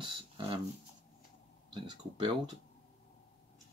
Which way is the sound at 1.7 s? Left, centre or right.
Right.